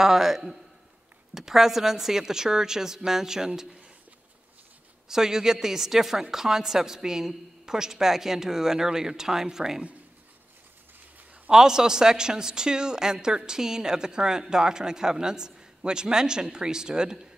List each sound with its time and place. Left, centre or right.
0.0 s a man's voice: centre
5.0 s a man's voice: centre
11.5 s a man's voice: centre